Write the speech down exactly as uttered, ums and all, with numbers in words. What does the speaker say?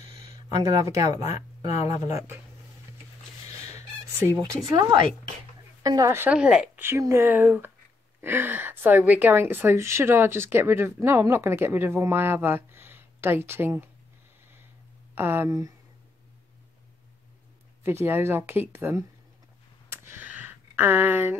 I'm gonna have a go at that and I'll have a look. See what it's like. And I shall let you know. So we're going, so should I just get rid of, no, I'm not gonna get rid of all my other dating um, videos. I'll keep them. And